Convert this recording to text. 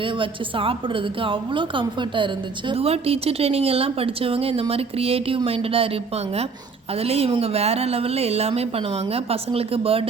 வச்சு சாப்பிட்றதுக்கு அவ்வளோ கம்ஃபர்ட்டாக இருந்துச்சு. பொதுவாக டீச்சர் ட்ரைனிங் எல்லாம் படித்தவங்க இந்த மாதிரி க்ரியேட்டிவ் மைண்டடாக இருப்பாங்க. அதுலேயும் இவங்க வேறு லெவலில் எல்லாமே பண்ணுவாங்க. பசங்களுக்கு பர்த்டே.